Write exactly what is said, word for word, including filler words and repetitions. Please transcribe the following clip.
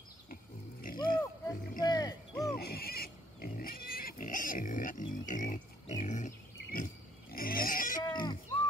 Woo! Where's the bag? Woo!